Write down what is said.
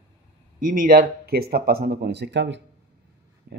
Y mirar qué está pasando con ese cable.